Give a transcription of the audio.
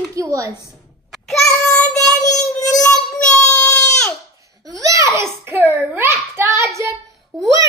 Think it was? That is correct, Arjun.